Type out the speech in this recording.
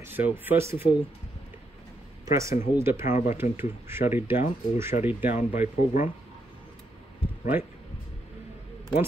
So first of all, press and hold the power button to shut it down, or shut it down by program, right? Once